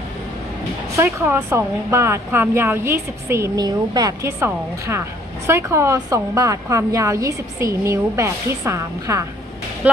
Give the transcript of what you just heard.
สร้อยคอ 2 บาทความยาว 24 นิ้วแบบที่ 2 ค่ะสร้อยคอ 2 บาทความยาว 24 นิ้วแบบที่ 3 ค่ะ